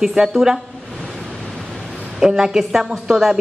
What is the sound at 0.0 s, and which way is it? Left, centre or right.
Speech, centre.